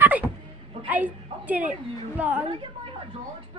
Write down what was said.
I did it wrong.